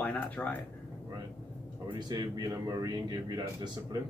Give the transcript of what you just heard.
Why not try it? Right. Would you say being a Marine gave you that discipline?